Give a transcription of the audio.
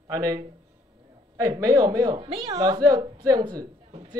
按呢，哎，没有没有，没有，老师要这样子。